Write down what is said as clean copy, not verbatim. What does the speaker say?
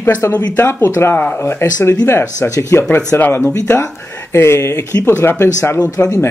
Questa novità potrà essere diversa, c'è chi apprezzerà la novità e chi potrà pensarla un tradimento.